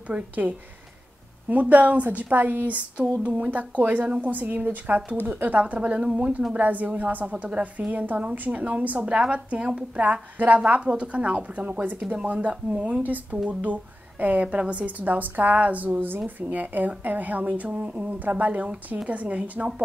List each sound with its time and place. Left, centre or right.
0.1 s a woman's voice: right
1.5 s a woman's voice: right
13.0 s a woman's voice: right